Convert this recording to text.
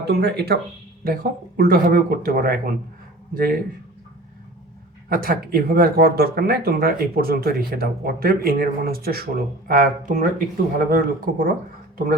তোমরা এটা দেখো উল্টোভাবেও করতে পারো এখন, যে আর থাক, এভাবে আর করার দরকার নাই, তোমরা এই পর্যন্ত রেখে দাও। অতএব এন এর মান হচ্ছে 16। আর তোমরা একটু ভালোভাবে লক্ষ্য করো, তোমরা।